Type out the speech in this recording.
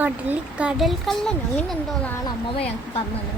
കടൽ കള്ളൻ അങ്ങനെ എന്തോന്നാണ് അമ്മമ്മ ഞങ്ങൾക്ക് പറഞ്ഞു.